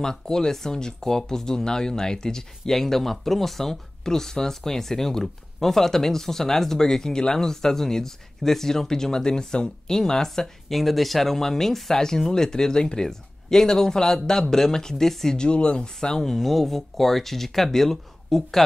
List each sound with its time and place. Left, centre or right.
0.0 s speech: centre
10.7 s speech: centre
15.3 s speech: left
16.2 s speech: centre